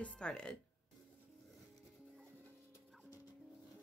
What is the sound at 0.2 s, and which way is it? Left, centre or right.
Speech, left.